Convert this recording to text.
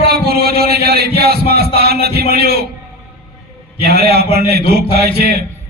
આપણા પૂર્વજોને જ્યારે ઇતિહાસમાં સ્થાન નથી મળ્યું ત્યારે આપણને દુઃખ થાય છે.